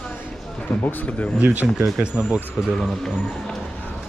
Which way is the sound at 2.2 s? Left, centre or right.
Right.